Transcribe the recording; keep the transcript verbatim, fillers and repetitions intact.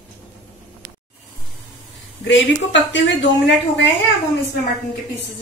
Gravy को पकते हुए दो मिनट हो गए हैं। अब हम इसमें मटन के पीसेस।